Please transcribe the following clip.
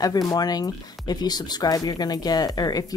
Every morning, if you subscribe, you're gonna get, or if